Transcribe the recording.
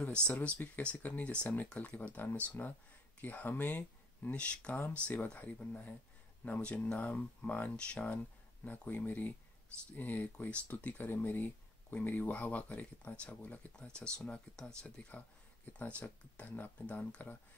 Service भी कैसे करनी, जैसे हमने कल के वरदान में सुना कि हमें निष्काम सेवाधारी बनना है। ना मुझे नाम मान शान, ना कोई मेरी कोई स्तुति करे मेरी, कोई मेरी वाह वाह करे, कितना अच्छा बोला, कितना अच्छा सुना, कितना अच्छा देखा, कितना अच्छा धन आपने दान करा।